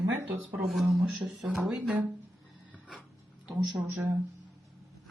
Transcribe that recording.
Метод, спробуємо, що з цього вийде, тому що вже.